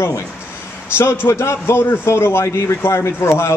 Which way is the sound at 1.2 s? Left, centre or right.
Left.